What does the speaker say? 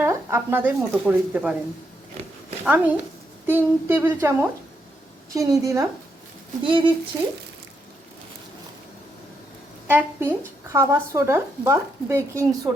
আপনাদের মতো করে দিতে পারেন। আমি 3 টেবিল চামচ চিনি দিলাম। দিয়ে দিচ্ছি 1 পিঞ্চ খাবার সোডা বা বেকিং সোডা।